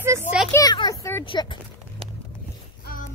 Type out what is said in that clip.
This is second or third trip?